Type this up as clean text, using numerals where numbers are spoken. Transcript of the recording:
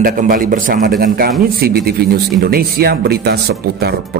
Anda kembali bersama dengan kami, CBTV News Indonesia, berita seputar